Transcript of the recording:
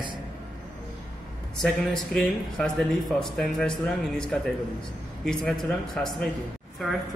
Second screen has the list of 10 restaurants in each categories. Each restaurant has rating. Third.